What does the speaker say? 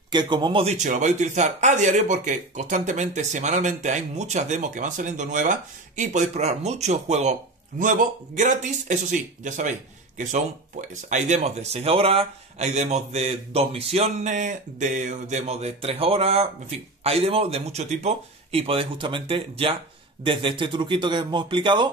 Que como hemos dicho, lo vais a utilizar a diario porque constantemente, semanalmente hay muchas demos que van saliendo nuevas y podéis probar muchos juegos nuevos gratis. Eso sí, ya sabéis que son, pues, hay demos de 6 horas, hay demos de 2 misiones, de demos de 3 horas, en fin, hay demos de mucho tipo y podéis justamente ya desde este truquito que hemos explicado.